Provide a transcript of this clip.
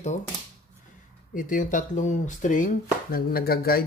Ito yung tatlong string na nag-guide.